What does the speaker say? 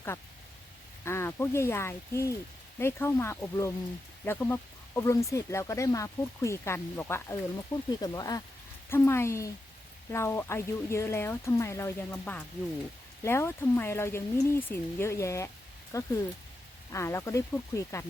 กับ พวกยายๆที่ได้เข้ามาอบรม แล้วก็มาอบรมเสร็จแล้วก็ได้มาพูดคุยกัน บอกว่าเออมาพูดคุยกันว่าทำไม เราอายุเยอะแล้วทำไมเรายังลำบากอยู่ แล้วทำไมเรายังมีหนี้สินเยอะแยะ ก็คือ เราก็ได้พูดคุยกัน